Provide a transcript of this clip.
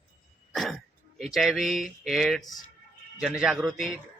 HIV AIDS जनजागृती.